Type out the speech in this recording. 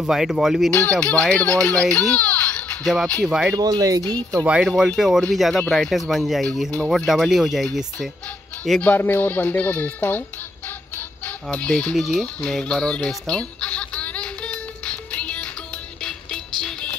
White ball भी नहीं, जब वाइट बॉल रहेगी, जब आपकी वाइट बॉल रहेगी तो वाइट बॉल पे और भी ज़्यादा ब्राइटनेस बन जाएगी इसमें, और डबल ही हो जाएगी इससे। एक बार मैं और बंदे को भेजता हूँ, आप देख लीजिए, मैं एक बार और भेजता हूँ।